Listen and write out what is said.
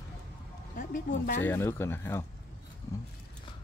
Đó, biết buôn bán. Xe nước rồi nè, thấy không?